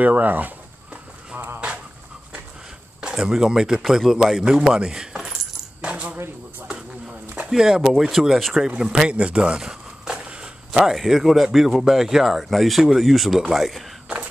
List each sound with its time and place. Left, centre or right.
0.0 s speech: right
3.2 s speech: centre
5.8 s coin: right
6.7 s a sound: right
7.4 s speech: centre
8.5 s speech: centre
9.1 s walk: right
10.9 s speech: centre
13.4 s speech: centre
14.0 s a sound: right